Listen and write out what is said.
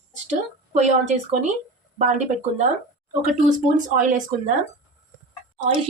First పొయ్యి on చేసుకొని బాండి పెట్టుకుందాం. ఒక 2 స్పూన్స్ ఆయిల్ వేసుకుందాం. ఆయిల్.